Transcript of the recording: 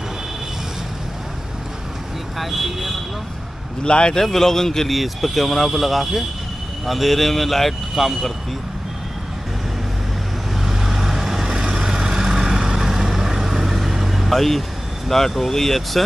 ये क्या चीज़ है मतलब? लाइट है ब्लॉगिंग के लिए, इस पर कैमरा पे लगा के अंधेरे में लाइट काम करती है। भाई लाइट हो गई एक्शन।